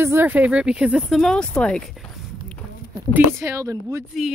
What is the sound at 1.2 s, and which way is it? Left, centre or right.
Speech, centre.